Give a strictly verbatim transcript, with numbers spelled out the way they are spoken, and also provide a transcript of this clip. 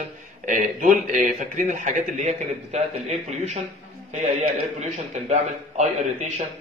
دول آه، فاكرين الحاجات اللي هي كانت بتاعه ال air pollution؟ هي هي ال air pollution كان بيعمل eye irritation.